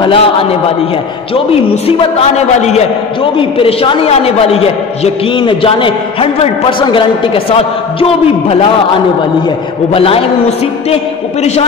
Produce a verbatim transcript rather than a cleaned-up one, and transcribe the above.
बला आने वाली है, जो भी मुसीबत आने वाली है, जो भी परेशानी आने वाली है, यकीन जाने hundred percent guarantee के साथ जो भी बला आने वाली है, वो बलाएं, वो मुसीबतें, वो परेशानी।